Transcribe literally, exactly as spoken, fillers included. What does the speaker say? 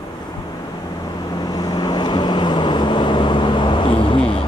Mm-hmm.